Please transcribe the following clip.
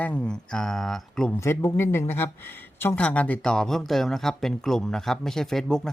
งกลุ่ม Facebook นิดนึงนะครับ ช่องทางการติดต่อเพิ่มเติมนะครับ เป็นกลุ่มนะครับ ไม่ใช่ Facebook นะ